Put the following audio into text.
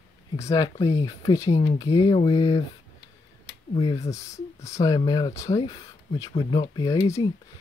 Exactly fitting gear with the same amount of teeth, which would not be easy.